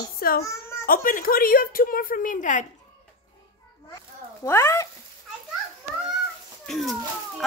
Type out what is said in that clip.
So, open it. Cody, you have two more from me and Dad. What? I got more.